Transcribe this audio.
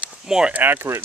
More accurate.